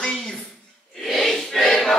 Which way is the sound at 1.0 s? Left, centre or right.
Centre.